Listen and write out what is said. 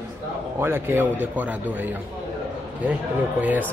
Olha quem é o decorador aí, ó. Quem não conhece?